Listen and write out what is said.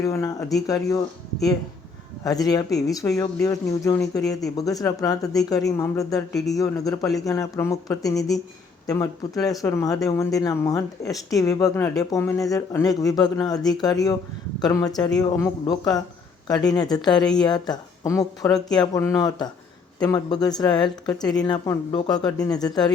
અધિકારીઓએ હાજરી આપી વિશ્વ યોગ દિવસની ઉજવણી કરી હતી. બગસરા પ્રાંત અધિકારી, મામલતદાર, ટીડીઓ, નગરપાલિકાના પ્રમુખ પ્રતિનિધિ તેમજ પુતળેશ્વર મહાદેવ મંદિરના મહંત, એસટી વિભાગના ડેપો મેનેજર, અનેક વિભાગના અધિકારીઓ, કર્મચારીઓ અમુક ડોકા કાઢીને જતા રહ્યા હતા, અમુક ફરક્યા પણ ન હતા. તેમજ બગસરા હેલ્થ કચેરીના પણ ડોકા કાઢીને જતા.